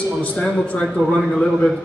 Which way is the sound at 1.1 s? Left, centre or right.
Centre.